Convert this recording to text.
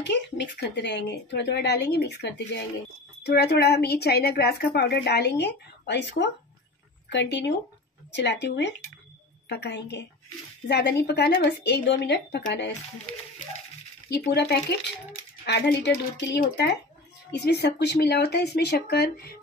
के मिक्स करते रहेंगे, थोड़ा थोड़ा डालेंगे, मिक्स करते जाएंगे। थोड़ा थोड़ा हम ये चाइना ग्रास का पाउडर डालेंगे और इसको कंटिन्यू चलाते हुए पकाएंगे। ज़्यादा नहीं पकाना, बस 1-2 मिनट पकाना है इसको। ये पूरा पैकेट आधा लीटर दूध के लिए होता है। इसमें सब कुछ मिला होता है, इसमें शक्कर,